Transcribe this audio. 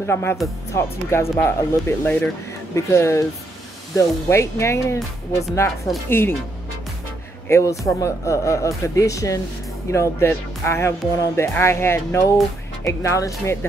That I'm gonna have to talk to you guys about a little bit later, because the weight gaining was not from eating. It was from a condition, you know, that I have going on that I had no acknowledgement.